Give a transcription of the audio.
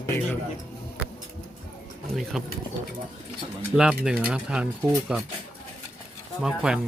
นี่ครับ นี่ครับ ลาบเหนือทานคู่กับ มะแขวน